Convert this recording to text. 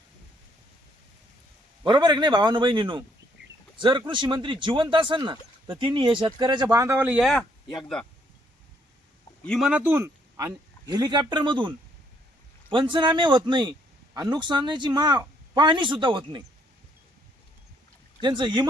बरोबर आहे की नाही भावानो बहिणीनो? जर कृषी मंत्री जिवंत असेल ना, तर त्यांनी हे शेतकऱ्याच्या बांधावाला या एकदा विमानातून आणि हेलिकॉप्टरमधून पंचनामे होत नाही आणि नुकसानाची पाहणी सुद्धा होत नाही. त्यांचं.